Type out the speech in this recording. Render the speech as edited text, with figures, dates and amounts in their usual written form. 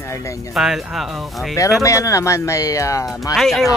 Airline yun. PAL, ah, okay. Pero may ano naman, may Ay,